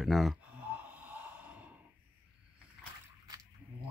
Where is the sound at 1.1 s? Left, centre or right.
Right.